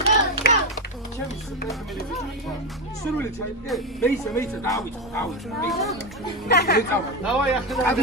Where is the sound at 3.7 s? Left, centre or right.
Centre.